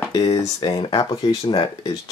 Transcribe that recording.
Is an application that is